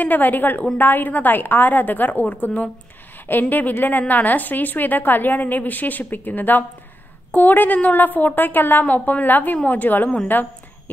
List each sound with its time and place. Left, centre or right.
0.0 s a woman's voice: left